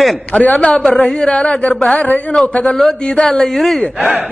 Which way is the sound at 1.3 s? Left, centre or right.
Left.